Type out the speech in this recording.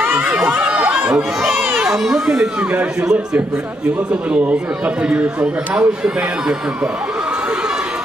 I'm looking at you guys, you look different. You look a little older, a couple years older. How is the band different though?